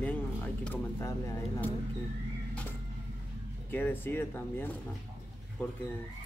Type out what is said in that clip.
Hay que comentarle a él a ver qué decide también, ¿verdad? Porque